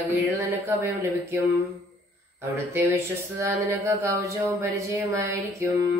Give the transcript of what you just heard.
കീഴിൽ നിനക്ക് അഭയം ലഭിക്കും. അവിടുത്തെ വിശ്വസ്തത നിനക്ക് കവചവും പരിചയമായിരിക്കും.